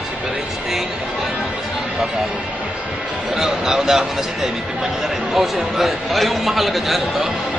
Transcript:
Si Berenstain, and then dito si Papa Aaron. Pero naunahan mo na sila eh, may pirma niyo na rin. Oh, siyempre. Saka yung mahalaga dyan, ito.